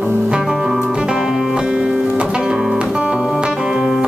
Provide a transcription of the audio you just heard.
(no speech)